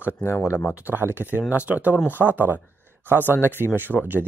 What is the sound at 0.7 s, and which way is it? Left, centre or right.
Speech, right.